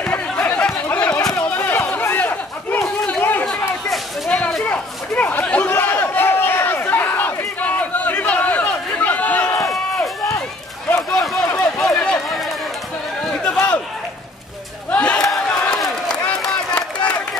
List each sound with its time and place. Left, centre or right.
0.0 s chatter: centre
1.3 s a sound: left
3.1 s chatter: left
4.3 s a sound: centre
4.6 s chatter: left
11.1 s run: centre
14.9 s battle cry: centre
15.5 s crowd: centre